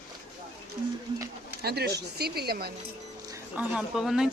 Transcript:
Андрюш, стій біля мене. Ага, полуниця.